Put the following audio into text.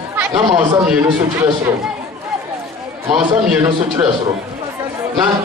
Na ma wo nsa mmienu so kyerɛ soro. Ma wo nsa mmienu so kyerɛ soro. Na.